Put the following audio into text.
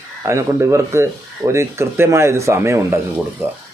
അതിനെക്കൊണ്ട് ഇവർക്ക് ഒരു കൃത്യമായൊരു സമയം ഉണ്ടാക്കി കൊടുക്കുക.